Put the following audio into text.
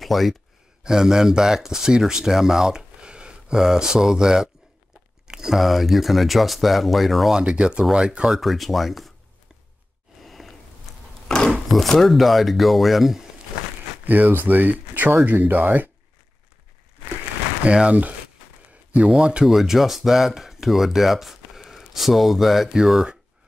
plate and then back the cedar stem out so that you can adjust that later on to get the right cartridge length. The third die to go in is the charging die, and you want to adjust that to a depth so that your